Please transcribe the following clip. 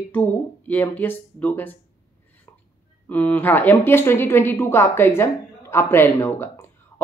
ये MTS 2 कैसे, हाँ MTS 2022 का आपका एग्जाम अप्रैल में होगा।